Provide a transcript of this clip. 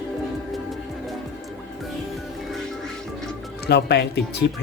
เราแปลงติดชิป